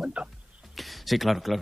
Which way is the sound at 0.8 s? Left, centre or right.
Centre.